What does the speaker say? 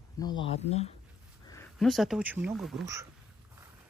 Ну ладно. Но зато очень много груш.